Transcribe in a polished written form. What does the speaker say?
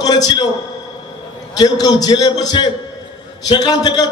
করেছিল, কেউ কেউ জেলে বসে সেখান থেকে।